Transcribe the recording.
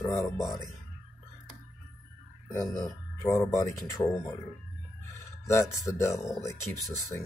Throttle body and the throttle body control motor. That's the devil that keeps this thing.